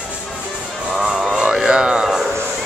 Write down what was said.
Oh, yeah.